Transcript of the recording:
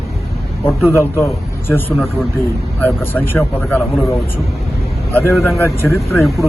పట్టుదలతో చేస్తున్నటువంటి ఆ యొక్క సంక్షేమ పథకాల అమలు కావచ్చు. అదేవిధంగా చరిత్ర ఎప్పుడు